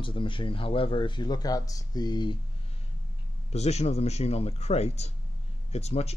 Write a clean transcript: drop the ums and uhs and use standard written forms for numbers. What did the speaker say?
Of the machine. However, if you look at the position of the machine on the crate, it's much